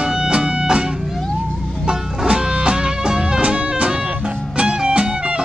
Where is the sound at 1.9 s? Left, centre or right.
Right.